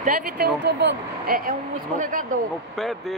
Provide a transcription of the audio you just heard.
Deve ter um tubo, é um escorregador. No pé dele.